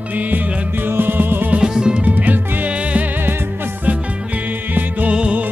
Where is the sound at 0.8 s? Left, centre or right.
Right.